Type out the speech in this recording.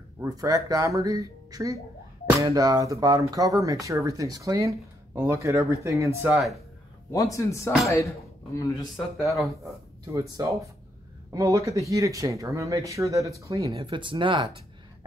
Refractometry and the bottom cover, make sure everything's clean. I'll look at everything inside. Once inside, I'm gonna just set that to itself. I'm gonna look at the heat exchanger. I'm gonna make sure that it's clean. If it's not,